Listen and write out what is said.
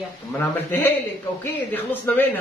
طب ما أنا عملتها لك، okay دي خلصنا منها.